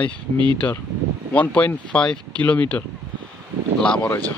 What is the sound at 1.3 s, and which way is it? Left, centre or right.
Speech, centre.